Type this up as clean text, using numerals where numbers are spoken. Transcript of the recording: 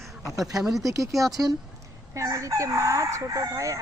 আপনার ফ্যামিলিতে কে কে আছেন? ফ্যামিলিতে মা, ছোট ভাই।